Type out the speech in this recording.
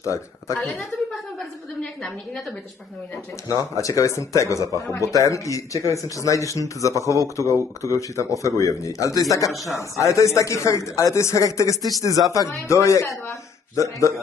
Tak, a tak. Ale na tobie pachną bardzo podobnie jak na mnie i na tobie też pachną inaczej. No, a ciekaw jestem tego zapachu, bo ten i ciekaw jestem, czy znajdziesz nutę zapachową, którą ci tam oferuję w niej. Ale to jest taka, Nie ma szans, ale to jest taki, ale to jest charakterystyczny zapach do Moja zjadła.